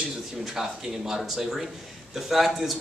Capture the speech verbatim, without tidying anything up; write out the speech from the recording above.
Issues with human trafficking and modern slavery. The fact is,